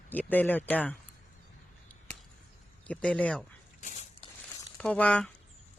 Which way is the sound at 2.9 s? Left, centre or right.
Centre.